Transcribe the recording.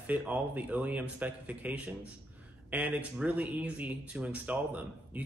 Fit all the OEM specifications, and it's really easy to install them. You